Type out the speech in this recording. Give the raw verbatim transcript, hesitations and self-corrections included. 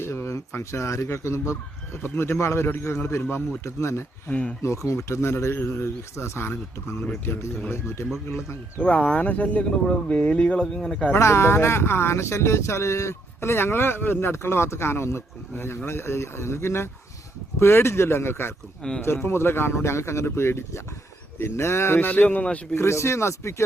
Function ആരൊക്കെ പത്ത് നൂറ്റമ്പത് ആളെ പരിപാടിക്ക് ഞങ്ങൾ പെരുമ്പാമ്പ് മുറ്റത്ത് തന്നെ നോക്കുമ്പോൾ മുറ്റത്ത് തന്നെ ഒരു സാധനം കിട്ടും. ഞങ്ങൾ വെട്ടിയിട്ട് ഞങ്ങൾ നൂറ്റമ്പതൊക്കെ ഉള്ള സാധനം കിട്ടും. ഇവിടെ ആന ശല്യമൊക്കെ ഉണ്ട്. ഇവിടെ വേലികളൊക്കെ ഇങ്ങനെ ഇവിടെ ആന ആനശല്യം വെച്ചാല് അല്ല, ഞങ്ങള് പിന്നെ അടുക്കള ഭാഗത്തൊക്കെ ആന വന്ന് നിൽക്കും. ഞങ്ങള് ഞങ്ങൾക്ക് പിന്നെ പേടില്ലല്ലോ, ഞങ്ങൾക്കാർക്കും ചെറുപ്പം മുതലേ കാണുന്നോണ്ട് ഞങ്ങൾക്ക് അങ്ങനെ പേടില്ല. പിന്നെ കൃഷിയൊന്നും നശിപ്പിക്കില്ല. കൃഷി നശിപ്പിക്കുക.